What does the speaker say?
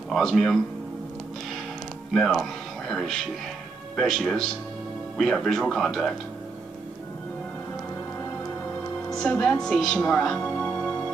Osmium. Now, where is she? There she is. We have visual contact. So that's Ishimura.